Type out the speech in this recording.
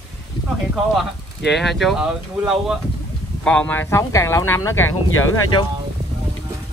Nó hiền khô à. Vậy hả chú? Ờ, nuôi lâu á. Bò mà sống càng lâu năm nó càng hung dữ hả chú?